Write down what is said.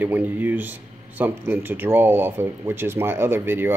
When you use something to draw off of, which is my other video.